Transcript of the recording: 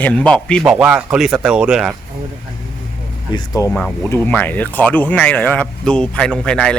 เห็นบอกพี่บอกว่าเขา restore ด้วยครับ เอาคันนี้มีโซน restore มาโหดูใหม่ขอดูข้างในหน่อยนะครับ ดูภายในอะไร